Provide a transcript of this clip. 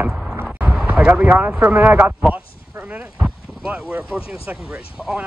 I gotta be honest for a minute, I got lost for a minute, but we're approaching the second bridge. Oh, and